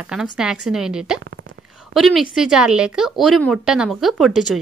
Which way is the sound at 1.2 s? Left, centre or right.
Right.